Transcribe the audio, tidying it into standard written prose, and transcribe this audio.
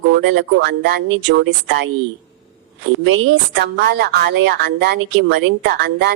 గోడలకు అందాన్ని జోడిస్తాయి. 1000 స్తంభాల ఆలయ అందానికి మరింత అందాన్ని.